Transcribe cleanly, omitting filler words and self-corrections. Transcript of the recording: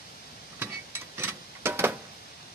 (no speech)